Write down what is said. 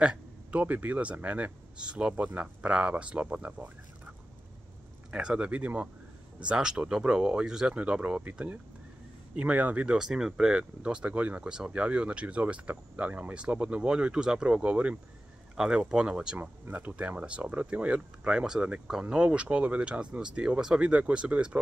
E, to bi bila za mene slobodna, prava slobodna volja. Tako? E, sada vidimo zašto, dobro, ovo, izuzetno je dobro ovo pitanje. Ima jedan video snimljen pre dosta godina koji sam objavio, znači zove se tako, da li imamo i slobodnu volju, i tu zapravo govorim, ali evo ponovo ćemo na tu temu da se obratimo, jer pravimo sada neku kao novu školu veličanstvenosti. Ova sva videa koje su bile iz